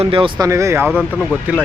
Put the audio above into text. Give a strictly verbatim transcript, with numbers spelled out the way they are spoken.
ಒಂದು ದೇವಸ್ಥಾನ ಇದೆ, ಯಾವ್ದಂತನೂ ಗೊತ್ತಿಲ್ಲ.